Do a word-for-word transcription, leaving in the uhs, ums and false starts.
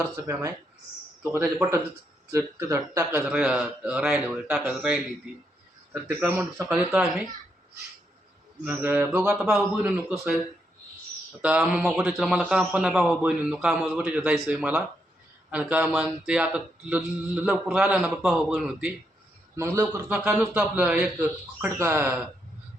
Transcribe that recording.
वरचा फॅन आहे तो का त्याच्या बटन तिथं टाकायचं रा राहिलं होय, टाकायचं राहिली ती. तर ते काय म्हणतो, सकाळी येतो आम्ही. मग बघू आता भाऊ बहिणींनो कसं आहे. आता मग उद्याच्याला मला काम पण नाही भाऊ बहिणींनो, कामावर उद्याच्या जायचं आहे मला. आणि काम आणि ते आता ल- ल- लवकर आलं ना भाऊ बहीण होती, मग लवकर काय नुसतं आपलं एक खडका.